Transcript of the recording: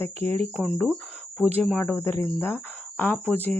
ಕೇಳಿಕೊಂಡು ಪೂಜೆ ಮಾಡೋದರಿಂದ ಆ ಪೂಜೆ.